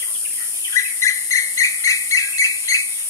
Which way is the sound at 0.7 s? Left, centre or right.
Left.